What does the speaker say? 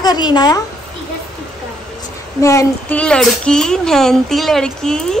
कर रही इनाया? मेहनती लड़की, मेहनती लड़की।